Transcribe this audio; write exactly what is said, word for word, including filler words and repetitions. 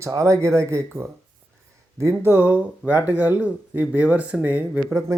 చాలా గిరాకీ ఎక్కువ. దీంతో వేటగాళ్ళు ఈ బీవర్స్ని విపరీతంగా.